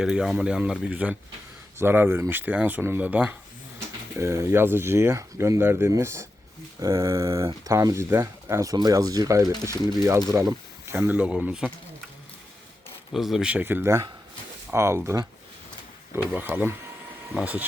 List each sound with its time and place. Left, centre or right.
0.0 s speech: centre
1.8 s speech: right
4.2 s speech: right
8.7 s speech: right
10.3 s speech: right
10.9 s speech: right
13.1 s speech: centre
13.5 s speech: right